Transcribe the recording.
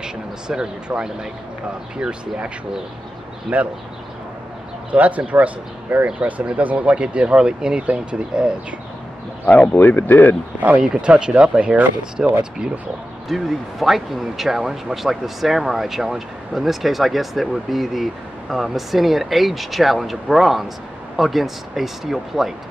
In the center you're trying to make pierce the actual metal. So that's impressive, very impressive. And it doesn't look like it did hardly anything to the edge. I don't believe it did. I mean, you could touch it up a hair, but still, that's beautiful. Do the Viking challenge, much like the Samurai challenge, but in this case, I guess that would be the Mycenaean Age challenge of bronze against a steel plate.